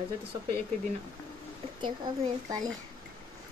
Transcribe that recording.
जति सबै एकै दिन। त्यो मेरो पालि।